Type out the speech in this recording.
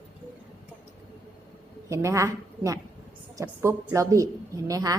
เห็นไหมคะ เนี่ย จับปุ๊บแล้วบีบ เห็นไหมคะ